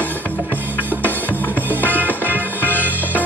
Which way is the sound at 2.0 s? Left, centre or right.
Left.